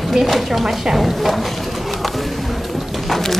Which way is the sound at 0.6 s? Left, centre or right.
Centre.